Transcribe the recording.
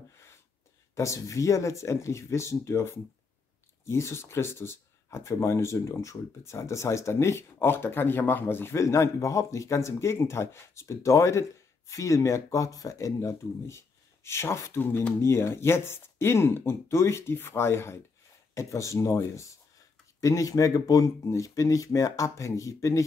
Dass wir letztendlich wissen dürfen, Jesus Christus hat für meine Sünde und Schuld bezahlt. Das heißt dann nicht, ach, da kann ich ja machen, was ich will. Nein, überhaupt nicht. Ganz im Gegenteil. Es bedeutet vielmehr, Gott, veränder du mich. Schaff du mit mir jetzt in und durch die Freiheit etwas Neues. Ich bin nicht mehr gebunden, ich bin nicht mehr abhängig, ich bin nicht